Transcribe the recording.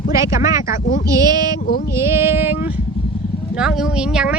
ผู้ใดก็มากับอุ๋งอิงอุ๋งอิง น้องอุ๋งอิงยังไม่